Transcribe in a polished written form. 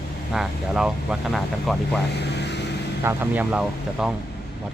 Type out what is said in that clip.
เดี๋ยวเราวัดขนาดกันก่อนดีกว่า ตามธรรมเนียมเราจะต้องวัด